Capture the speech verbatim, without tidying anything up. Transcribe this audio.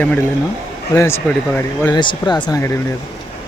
ಮಾಡಿಲ್ಲ ಇನ್ನು. ಹೊಳೆನರಸೀಪುರ ಡಿಪೋ ಗಾಡಿ, ಹೊಳೆನರಸೀಪುರ ಹಾಸನ ಗಾಡಿ ನೋಡಿ ಅದು.